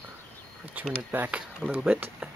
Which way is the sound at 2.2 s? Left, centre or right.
Right.